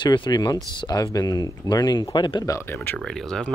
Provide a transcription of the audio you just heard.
2 or 3 months, I've been learning quite a bit about amateur radios. I've